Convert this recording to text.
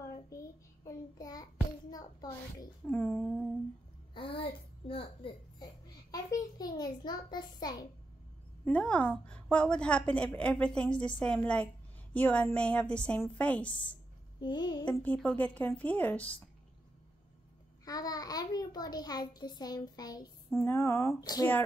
Barbie, and that is not Barbie. Oh, it's not the same. Everything is not the same. No. What would happen if everything's the same, like you and May have the same face? Then people get confused. How about everybody has the same face? No, we are.